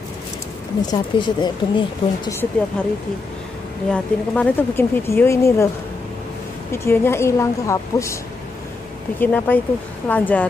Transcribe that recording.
Benih cabai, benih buncis setiap hari dilihatin. Kemarin tuh bikin video ini loh, videonya hilang, kehapus. Bikin apa itu, lanjar.